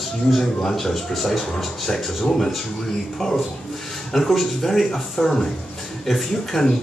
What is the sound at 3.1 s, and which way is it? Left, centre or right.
Speech, centre.